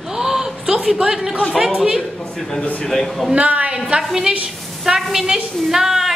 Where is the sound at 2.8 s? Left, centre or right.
Centre.